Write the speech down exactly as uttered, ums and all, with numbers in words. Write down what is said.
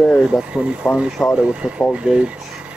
There, that's when he finally shot it with a twelve gauge.